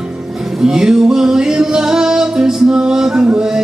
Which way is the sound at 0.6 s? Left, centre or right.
Centre.